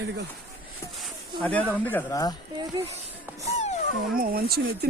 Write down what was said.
అదేదో ఉంది కదరా. అమ్మో, మంచి నెత్తి.